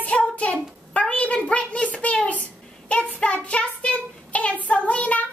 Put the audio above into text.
Hilton or even Britney Spears. It's the Justin and Selena.